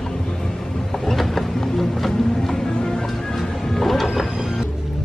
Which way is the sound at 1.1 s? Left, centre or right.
Centre.